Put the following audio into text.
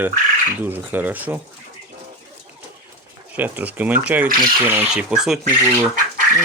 Дуже хорошо. Зараз трошки меншають несли, раніше і по сотні було. Ну,